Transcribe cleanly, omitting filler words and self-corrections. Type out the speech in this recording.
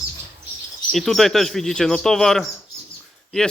I tutaj też widzicie, no towar jest.